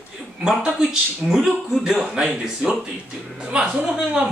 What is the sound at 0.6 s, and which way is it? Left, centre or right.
A man's voice, centre.